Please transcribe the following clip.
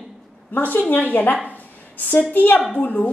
Maksudnya ialah setiap bulu.